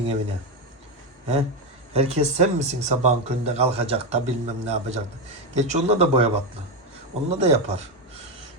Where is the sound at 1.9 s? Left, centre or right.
Centre.